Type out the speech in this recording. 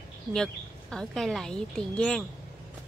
Nhật ở Cai Lậy, Tiền Giang.